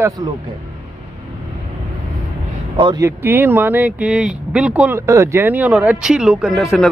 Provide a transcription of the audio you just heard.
Look है और यकीन माने कि बिल्कुल जेन्युइन और अच्छी लुक अंदर से।